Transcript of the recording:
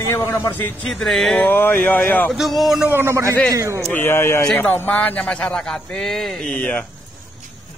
Ini wong nomor 1, Dre. Oh iya. Kudu ngono wong nomor 1. Iya. Sing loman ya masyarakate. Iya.